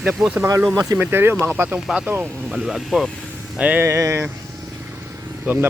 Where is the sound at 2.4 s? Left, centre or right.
Centre.